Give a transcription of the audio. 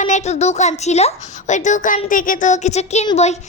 একটা দোকান ছিল, ওই দোকান থেকে তো কিছু কিনবই।